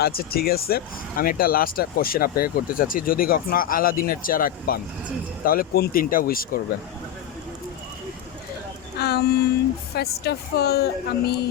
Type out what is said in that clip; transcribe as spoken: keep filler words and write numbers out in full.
আচ্ছা, ঠিক আছে। আমি একটা লাস্ট কোশ্চেন আপনাকে করতে চাচ্ছি। যদি কখনো আলাদিনের চেরাগ পান, তাহলে কোন তিনটা উইশ করবেন? First of all আমি।